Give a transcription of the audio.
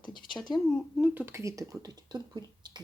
Дівчат, ну тут квіти будуть. Тут будуть.